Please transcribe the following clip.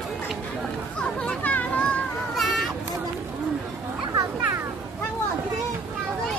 好大哦！看我这边。